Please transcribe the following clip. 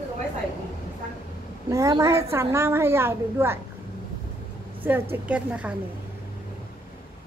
เอาไว้ใส่อีกสัก แม่มาให้สันหน้ามาให้ยายดูด้วย เสื้อแจ็คเก็ตนะคะนี่